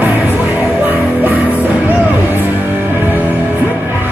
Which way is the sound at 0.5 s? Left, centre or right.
Right.